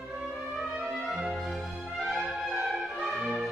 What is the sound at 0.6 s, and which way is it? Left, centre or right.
Music, centre.